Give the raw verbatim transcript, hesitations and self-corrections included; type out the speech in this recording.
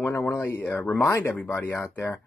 I want to uh, remind everybody out there.